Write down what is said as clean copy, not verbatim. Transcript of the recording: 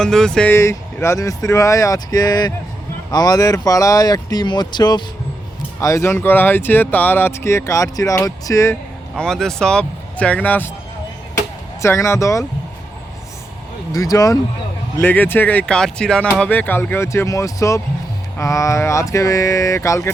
বন্ধু সেই রাজমিস্ত্রি ভাই, আজকে আমাদের পাড়ায় একটি মৎস্য আয়োজন করা হয়েছে, তার আজকে কাঠ চিরা হচ্ছে। আমাদের সব চ্যাংনা চ্যাংনা দল দুজন লেগেছে, এই কাঠ চিরানা হবে। কালকে হচ্ছে মহোৎসব, আর আজকে কালকে।